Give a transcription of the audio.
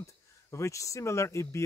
Which similar a bit.